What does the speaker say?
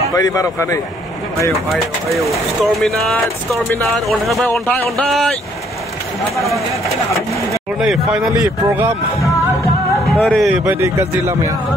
बायदि बारावखा नै। आयौ आयौ आयौ, स्टर्मि नाइट, स्टर्मि नाइट, अन्थाइ अन्थाइ अन्थाइ। नै फाइनालि प्रग्राम। ओरैबायदि गाज्रि लामाया।